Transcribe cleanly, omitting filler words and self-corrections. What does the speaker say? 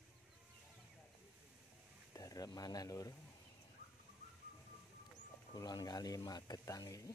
Derep maneh, Lur. Kulon Kali Magetan iki.